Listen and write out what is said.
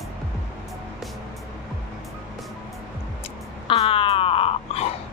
Ah.